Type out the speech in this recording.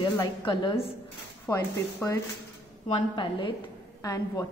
Like colors, foil paper, one palette and water.